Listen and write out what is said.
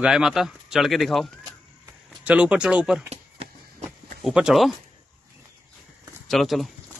गाय माता चढ़ के दिखाओ, चलो ऊपर चढ़ो, ऊपर ऊपर चढ़ो, चलो चलो।